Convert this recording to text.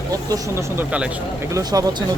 কত সুন্দর সুন্দর কালেকশন, এগুলো সব হচ্ছে।